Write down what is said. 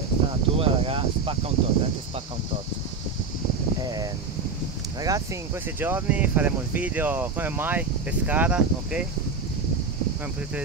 La natura, raga, spacca un tot, veramente spacca un tot. Ragazzi, in questi giorni faremo il video come mai Pescara, ok? Come potete